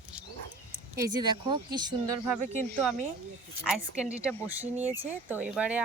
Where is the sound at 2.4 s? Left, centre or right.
Right.